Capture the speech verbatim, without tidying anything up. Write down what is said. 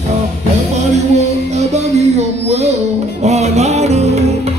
Ẹ pariwo, ẹ bá mi yòǹwé o. Ọlọ́run.